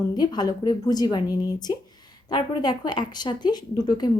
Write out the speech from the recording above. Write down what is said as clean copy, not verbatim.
দিয়ে ভালো করে ভুজি বানিয়ে নিয়েছি। তারপরে দেখো একসাথে দুটোকে।